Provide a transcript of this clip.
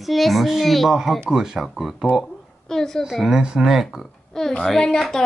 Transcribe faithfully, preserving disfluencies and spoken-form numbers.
スネスネーク。虫歯伯爵とうん、そうだよ。スネスネーク。うん。はい。虫歯になったら。